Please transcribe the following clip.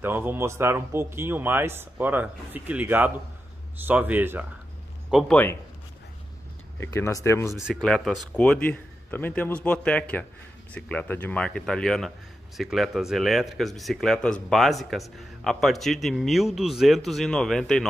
Então eu vou mostrar um pouquinho mais, agora fique ligado, só veja. Acompanhe. Aqui nós temos bicicletas Code, também temos Bottecchia, bicicleta de marca italiana, bicicletas elétricas, bicicletas básicas a partir de R$ 1.299.